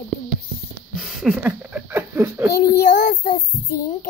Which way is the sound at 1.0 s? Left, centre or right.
Centre.